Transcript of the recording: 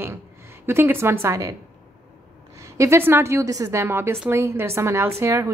You think it's one-sided. If it's not you, this is them, obviously. There's someone else here who